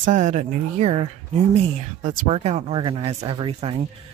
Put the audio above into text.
Said, new year, new me. Let's work out and organize everything.